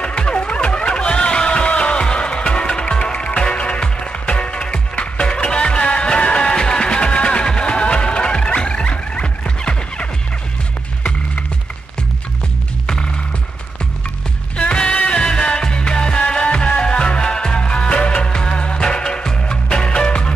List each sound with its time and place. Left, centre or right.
0.0 s music: left
8.5 s a sound: left
14.7 s music: left